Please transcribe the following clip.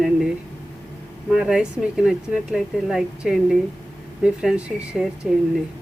అండి. మా రైస్ మీకు నచ్చినట్లయితే లైక్ చేయండి, మీ ఫ్రెండ్స్కి షేర్ చేయండి.